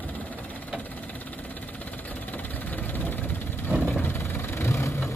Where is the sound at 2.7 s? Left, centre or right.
Left.